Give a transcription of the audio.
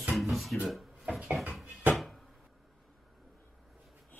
Suyu mis gibi.